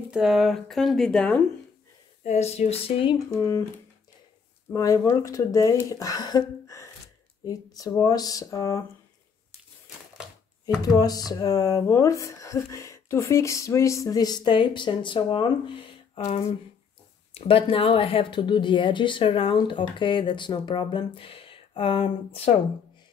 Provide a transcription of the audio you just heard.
It can be done. As you see, my work today, it was worth to fix with these tapes and so on. But now I have to do the edges around. Okay, that's no problem. So.